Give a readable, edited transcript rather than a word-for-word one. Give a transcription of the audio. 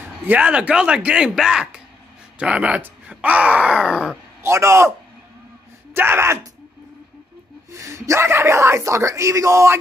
Yeah, the girls are getting back! Damn it! Arrgh! Oh no! Damn it! You're gonna be a light soccer! Here we go! I